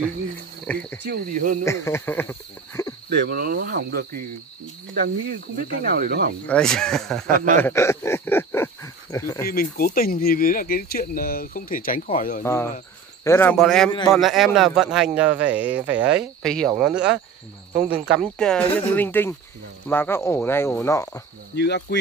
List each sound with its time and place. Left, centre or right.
0.7 s speech: centre
1.0 s speech: right
1.6 s speech: centre
3.1 s speech: right
5.9 s speech: right
6.4 s speech: centre
7.2 s speech: right
7.6 s speech: centre
9.5 s speech: left
13.2 s speech: centre
21.5 s speech: left